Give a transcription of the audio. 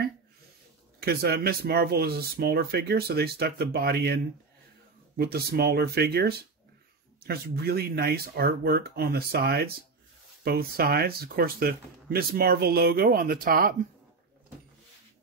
Because Miss Marvel is a smaller figure, so they stuck the body in with the smaller figures. There's really nice artwork on the sides, both sides. Of course, the Miss Marvel logo on the top.